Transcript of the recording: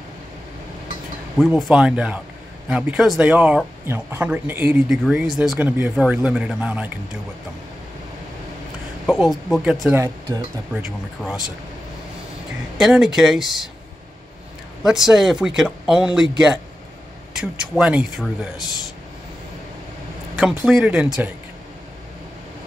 We will find out. Now, because they are, 180 degrees, there's going to be a very limited amount I can do with them. But we'll get to that bridge when we cross it. In any case, let's say if we can only get 220 through this. Completed intake.